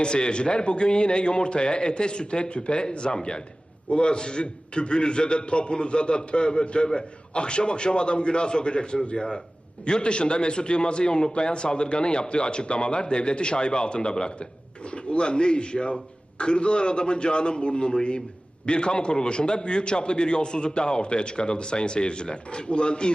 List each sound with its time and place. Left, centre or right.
0.0 s a man's voice: left